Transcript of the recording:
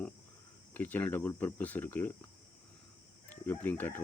கிச்சனில் double purpose இருக்குது. எப்படின்னு காட்டுறோம்.